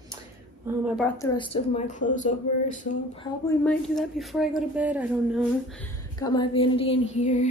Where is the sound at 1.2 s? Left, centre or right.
Centre.